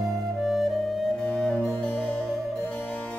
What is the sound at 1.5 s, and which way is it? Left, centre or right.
Music, left.